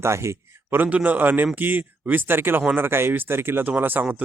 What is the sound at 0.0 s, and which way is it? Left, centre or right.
Speech, right.